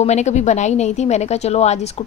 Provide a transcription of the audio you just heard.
वो मैंने कभी बनाई नहीं थी, मैंने कहा चलो आज इसको।